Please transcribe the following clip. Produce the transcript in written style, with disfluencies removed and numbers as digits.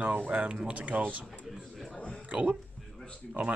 No, what's it called? Golem? Or am I,